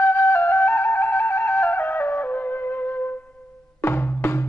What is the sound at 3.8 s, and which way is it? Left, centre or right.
Music, left.